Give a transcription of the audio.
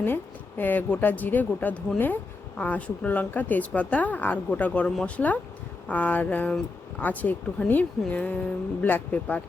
এখানে গোটা জিরে, গোটা ধনে, আর শুকনো লঙ্কা, তেজপাতা আর গোটা গরম মশলা, আর আছে একটুখানি ব্ল্যাক পেপার।